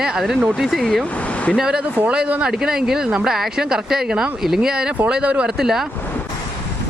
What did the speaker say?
അതിനെ നോട്ടീസ് ചെയ്യും. പിന്നെ അവരത് ഫോളോ ചെയ്ത് വന്ന് അടിക്കണമെങ്കിൽ നമ്മുടെ ആക്ഷൻ കറക്റ്റ് ആയിരിക്കണം. ഇല്ലെങ്കിൽ അതിനെ ഫോളോ ചെയ്തവർ വരത്തില്ല.